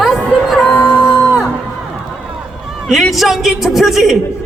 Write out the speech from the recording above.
맞습니다. 일장기 투표지.